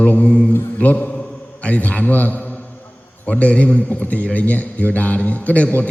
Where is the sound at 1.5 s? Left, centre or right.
Left.